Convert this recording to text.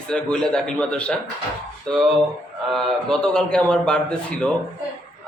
গৈলা দাখিল মাদ্রাসা। তো গতকালকে আমার বার্থডে ছিল।